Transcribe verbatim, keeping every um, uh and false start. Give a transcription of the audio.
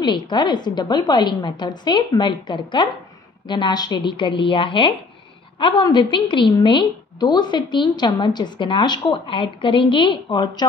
लेकर इसे double boiling method से मेल्ट कर कर गनाश रेडी कर लिया है। अब हम व्हिपिंग क्रीम में दो से तीन चम्मच इस गनाश को ऐड करेंगे और।